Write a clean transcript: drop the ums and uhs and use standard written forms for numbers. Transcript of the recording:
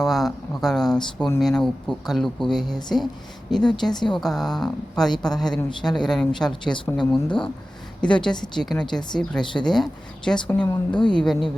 ఒక స్పూన్ మీద ఉప్పు, కల్లుప్పు వేసేసి ఇది వచ్చేసి ఒక 10-15 నిమిషాలు 20 నిమిషాలు చేసుకునే ముందు ఇది వచ్చేసి చికెన్ వచ్చేసి ఫ్రెష్దే చేసుకునే ముందు ఇవన్నీ.